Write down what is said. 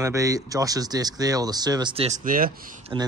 Going to be Josh's desk there, or the service desk there, and then